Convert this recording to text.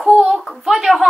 Coke, vagy a